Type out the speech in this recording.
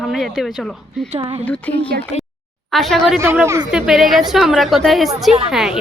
সামনে যেতে হবে, চলো দূর থেকে। আশা করি তোমরা বুঝতে পেরে গেছো আমরা কোথায় এসেছি। হ্যাঁ।